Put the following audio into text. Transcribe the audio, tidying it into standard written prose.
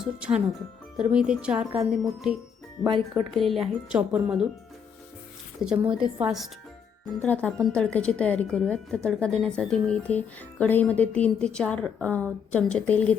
छान होतो. तर मी इथे 4 कांदे मोठे बारीक कट केलेले आहेत चॉपरमधून, त्याच्यामुळे ते फास्ट. नंतर आता आपण तडक्याची तयारी करूयात. तर तडका देण्यासाठी मी इथे कढईमध्ये 3 ते 4 चमचे तेल घेतले.